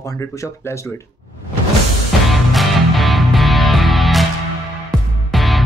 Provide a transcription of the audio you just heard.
100 push-up. Let's do it.